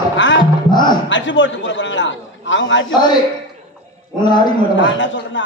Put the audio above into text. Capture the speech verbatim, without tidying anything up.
அடிச்சு போட்டு போற போறாங்களா அவங்க? அடிச்சு சரி, உன்னை அடிக்க மாட்டேன். நான் என்ன சொல்றேன்னா.